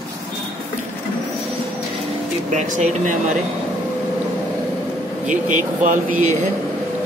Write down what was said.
ये back side में हमारे ये एक वाल्व ये है।